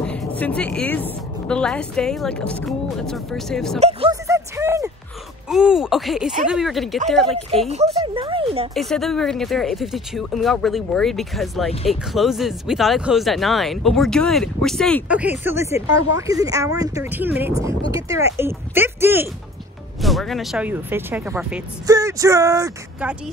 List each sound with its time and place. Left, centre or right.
0.0 s a sound: centre
1.0 s speech: centre
3.8 s a sound: centre
5.5 s speech: centre
7.6 s speech: centre
8.7 s speech: centre